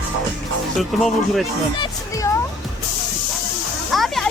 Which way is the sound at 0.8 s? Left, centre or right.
Centre.